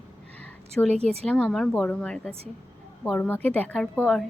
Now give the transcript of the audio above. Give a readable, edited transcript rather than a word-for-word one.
চলে গিয়েছিলাম আমার বড় মার কাছে। বড় মাকে দেখার পর।